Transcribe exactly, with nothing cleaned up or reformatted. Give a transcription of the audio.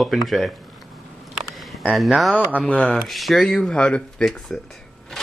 Open tray. And now I'm gonna show you how to fix it.